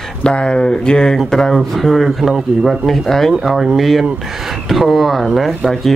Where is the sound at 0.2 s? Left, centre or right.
Centre.